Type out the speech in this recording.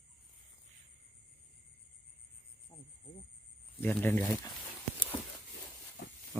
Đi anh lên gãy.